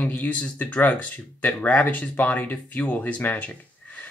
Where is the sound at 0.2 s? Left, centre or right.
Centre.